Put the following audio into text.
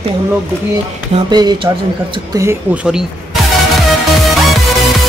हम लोग देखिए यहाँ पे चार्जिंग कर सकते हैं। ओ सॉरी।